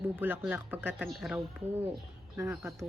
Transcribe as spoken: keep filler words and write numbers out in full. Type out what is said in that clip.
Bubulaklak pagkatag-araw po. Nakakatuwa.